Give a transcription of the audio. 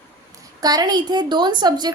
कारण इथे दोन सब्जेक्ट.